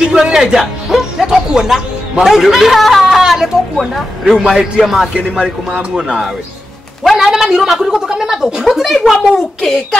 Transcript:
Inyuagĩre nja. Nĩ tũkuona. Nĩ tũkuona. Rĩu mahĩtia make nĩ marĩkũ mamuo nawe? We nawe nĩ manirũ maku nĩ gũthũka me mathũku. Mũtiraigua mũrukĩ.